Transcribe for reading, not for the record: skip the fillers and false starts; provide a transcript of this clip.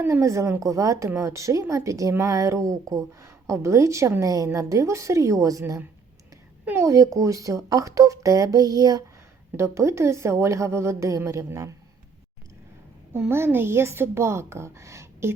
Зеленкуватими очима підіймає руку. Обличчя в неї на диво серйозне. Ну, Вікусю, а хто в тебе є? Допитується Ольга Володимирівна. У мене є собака, і